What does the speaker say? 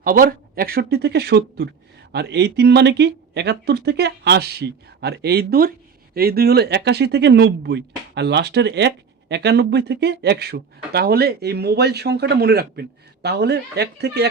আবার 61 থেকে 70, আর এই 3 মানে কি 71 থেকে 80, আর এই দুই হলো 81 থেকে 90, আর লাস্টের 1 91 থেকে 100। তাহলে এই মোবাইল সংখ্যাটা মনে রাখবেন। তাহলে 1 থেকে